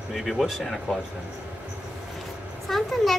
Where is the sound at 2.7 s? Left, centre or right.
Centre.